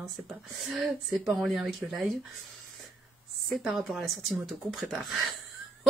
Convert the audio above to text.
C'est pas en lien avec le live. C'est par rapport à la sortie moto qu'on prépare.